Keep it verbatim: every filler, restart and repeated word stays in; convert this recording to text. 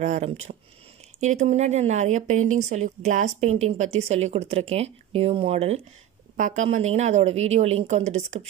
ஆரம்பிச்சிடும். இதுக்கு முன்னாடி நான் நிறைய பெயிண்டிங் சொல்லி கிளாஸ் பெயிண்டிங் பற்றி சொல்லி கொடுத்துருக்கேன். நியூ மாடல் பார்க்காம இருந்தீங்கன்னா அதோட வீடியோ லிங்க் வந்து டிஸ்கிரிப்ஷன்.